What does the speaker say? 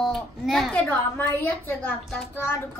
ね。だけど甘いやつが2つある。